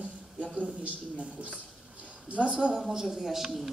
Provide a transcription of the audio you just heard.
jak również inne kursy. Dwa słowa może wyjaśnienia.